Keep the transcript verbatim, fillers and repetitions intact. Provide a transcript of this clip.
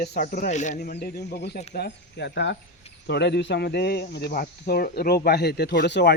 साठून राहिले. आणि म्हणजे तुम्ही बघू शकता की आता थोड्या दिवसामध्ये म्हणजे भात रोप आहे ते थोडंसं वाढ.